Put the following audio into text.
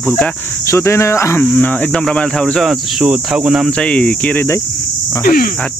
फुल्का। सो त्यही नै एकदम रमाइलो ठाउँ रहेछ। सो ठाउँको नाम चाहिँ के रे दाइ?